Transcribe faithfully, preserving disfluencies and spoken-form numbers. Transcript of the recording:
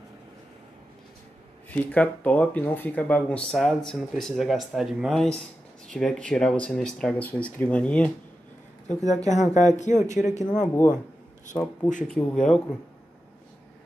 Fica top, não fica bagunçado, você não precisa gastar demais. Se tiver que tirar, você não estraga a sua escrivaninha. Se eu quiser que arrancar aqui, eu tiro aqui numa boa. Só puxa aqui o velcro.